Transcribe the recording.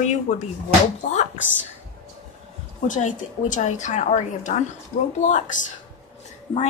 You would be Roblox, which I kind of already have done. Roblox,